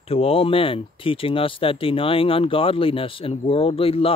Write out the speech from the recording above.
to all men, teaching us that denying ungodliness and worldly